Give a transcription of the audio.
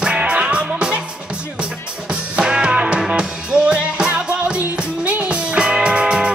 I'm a mess with you. Gonna have all these men.